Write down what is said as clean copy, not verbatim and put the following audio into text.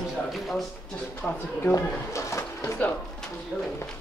I was just about to go. Let's go.